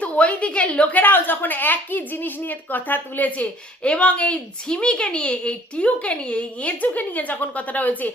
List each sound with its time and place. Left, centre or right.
0.0 s a woman's voice: left
0.9 s a woman's voice: left